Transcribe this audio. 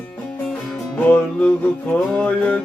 Varlığı pay.